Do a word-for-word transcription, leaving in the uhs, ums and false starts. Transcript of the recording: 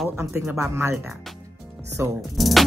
I'm thinking about Malta. So.